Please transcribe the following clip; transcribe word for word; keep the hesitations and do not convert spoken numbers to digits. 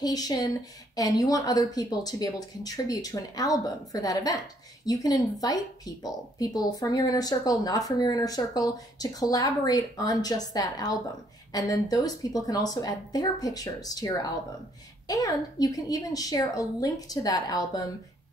And you want other people to be able to contribute to an album for that event. You can invite people, people from your inner circle, not from your inner circle, to collaborate on just that album. And then those people can also add their pictures to your album. And you can even share a link to that album.